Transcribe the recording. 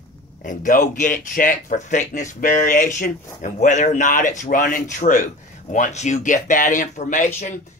And go get it checked for thickness variation and whether or not it's running true. Once you get that information,